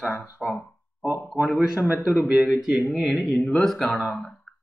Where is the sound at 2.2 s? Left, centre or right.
Centre.